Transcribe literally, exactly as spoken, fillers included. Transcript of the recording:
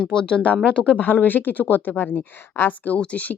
পর্যন্ত আমরা তোকে ভালোবেসে কিছু করতে পারিনি, আজকে উচিত।